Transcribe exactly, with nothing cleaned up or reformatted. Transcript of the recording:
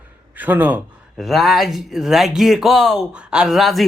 শোনো, রাজ রাগিয়ে কও আর রাজি।